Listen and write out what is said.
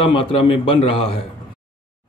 मात्रा में बन रहा है।